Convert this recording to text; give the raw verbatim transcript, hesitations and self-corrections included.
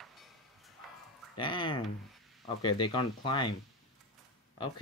Damn. Okay, they can't climb. Okay.